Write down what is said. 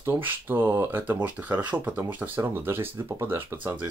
В том, что это может и хорошо, потому что все равно, даже если ты попадаешь под санкции.